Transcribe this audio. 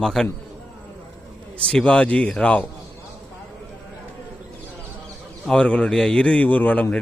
மகன் சிவாஜி ராவ் அவர்களுடைய இறுதி ஊர்வலம்.